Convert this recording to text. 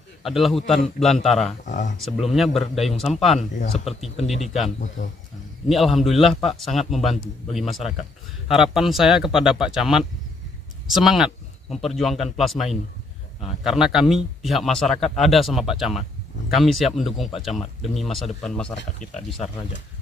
Adalah hutan belantara. Sebelumnya berdayung sampan, seperti pendidikan. Betul. Nah, ini alhamdulillah Pak sangat membantu bagi masyarakat. Harapan saya kepada Pak Camat, semangat memperjuangkan plasma ini. Nah, karena kami pihak masyarakat ada sama Pak Camat. Kami siap mendukung Pak Camat demi masa depan masyarakat kita di Sararaja.